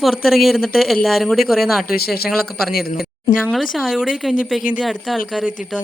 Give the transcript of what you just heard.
പുറത്തിറങ്ങിയിരുന്നിട്ട് എല്ലാവരും കൂടി കുറേ നാട്ടുവിശേഷങ്ങളൊക്കെ പറഞ്ഞിരുന്നു. ഞങ്ങൾ ചായ കൂടി കഴിഞ്ഞപ്പോഴേക്കും അടുത്ത ആൾക്കാർ എത്തിയിട്ടോ.